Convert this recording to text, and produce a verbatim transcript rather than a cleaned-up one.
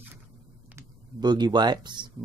Boogie wipes.